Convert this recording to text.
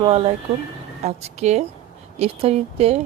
আলাইকুম। আজকে ইফতারিতে